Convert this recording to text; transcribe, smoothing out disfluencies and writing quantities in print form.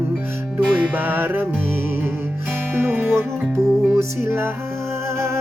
ด้วยบารมี หลวงปู่ศิลา